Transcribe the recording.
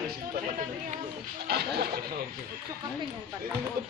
Otso kapin yung panahon.